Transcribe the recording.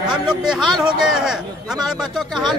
हम लोग बेहाल हो गए हैं, हमारे बच्चों का हाल।